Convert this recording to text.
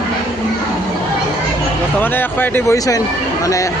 বর্তমানে এক পার্টি বইছইন, মানে।